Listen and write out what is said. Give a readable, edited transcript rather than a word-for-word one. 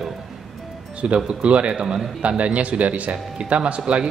Sudah keluar ya teman, tandanya sudah reset. Kita masuk lagi.